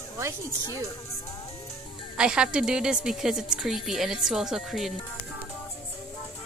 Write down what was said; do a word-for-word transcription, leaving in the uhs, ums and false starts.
Why is he cute? I have to do this because it's creepy and it's also cringe.